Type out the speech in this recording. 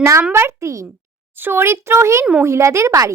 Number 3, চরিত্রহীন মহিলাদের বাড়ি।